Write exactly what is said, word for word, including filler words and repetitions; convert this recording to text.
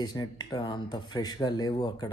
చేసినట్టు అంత ఫ్రెష్గా లేవు అక్కడ.